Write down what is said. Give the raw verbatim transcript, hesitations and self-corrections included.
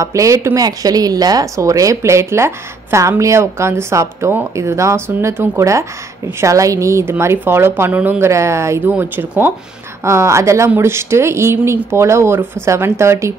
பிளேட்டுமே actually இல்லை. So ஒரே பிளேட்டில் ஃபேமிலியாக உட்காந்து சாப்பிட்டோம். இதுதான் சுன்னத்தும் கூட. இன்ஷால்லா இனி இது மாதிரி ஃபாலோ பண்ணணுங்கிற இதுவும் வச்சுருக்கோம். அதெல்லாம் முடிச்சுட்டு ஈவினிங் போல் ஒரு செவன் தேர்ட்டி.